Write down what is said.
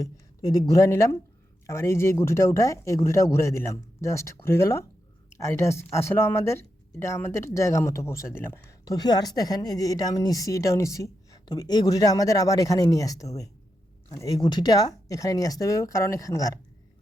তো এদিক ঘুরায় নিলাম, আবার এই যে গুটিটা উঠায় এই গুটিটাও ঘুরিয়ে দিলাম, জাস্ট ঘুরে গেল। আর এটা আসলে আমাদের, এটা আমাদের জায়গা মতো পৌঁছে দিলাম। তো ভিউয়ার্স দেখেন, এই যে এটা আমি নিচ্ছি, এটাও নিচ্ছি। তবে এই গুটিটা আমাদের আবার এখানে নিয়ে আসতে হবে, মানে এই গুটিটা এখানে নিয়ে আসতে হবে, কারণ এখানকার।